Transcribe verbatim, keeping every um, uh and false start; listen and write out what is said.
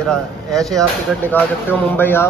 ऐसे आप टिकट निकाल सकते हो मुंबई आओ।